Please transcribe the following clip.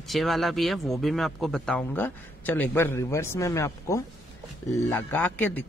पीछे वाला भी है, वो भी मैं आपको बताऊंगा। चलो एक बार रिवर्स में मैं आपको लगा के।